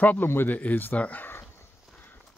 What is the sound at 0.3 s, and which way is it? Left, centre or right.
Speech, left.